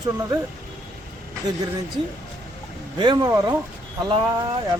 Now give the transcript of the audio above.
ఉన్నది దగ్గర నుంచి భీమవరం అలా.